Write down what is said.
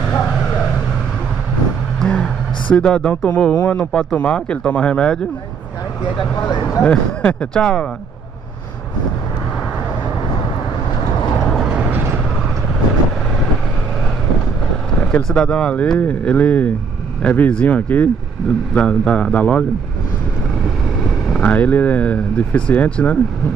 Cidadão tomou uma, não pode tomar, que ele toma remédio. Tchau. Aquele cidadão ali, ele é vizinho aqui da loja. Aí ele é deficiente, né?